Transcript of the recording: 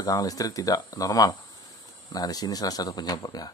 Tegangan listrik tidak normal. Nah, di sini salah satu penyebabnya.